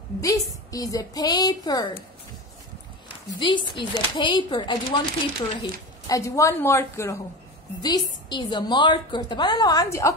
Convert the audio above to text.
This is a paper. This is a paper. ادي one paper اهي، ادي one marker اهو. This is a marker. طب أنا لو عندي.